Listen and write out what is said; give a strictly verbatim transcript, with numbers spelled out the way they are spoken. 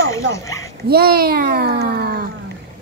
No, no. Yeah.